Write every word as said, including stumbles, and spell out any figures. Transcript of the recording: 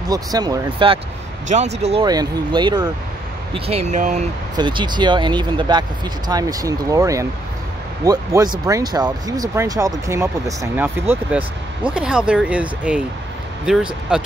Look similar. In fact, John Z. DeLorean, who later became known for the G T O and even the Back to the Future Time Machine DeLorean, was the brainchild. He was the brainchild that came up with this thing. Now, if you look at this, look at how there is a, there's a